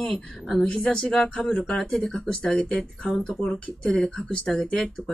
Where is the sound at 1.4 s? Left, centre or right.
Centre.